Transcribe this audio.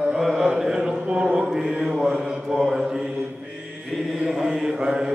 للقرب والبعد فيه.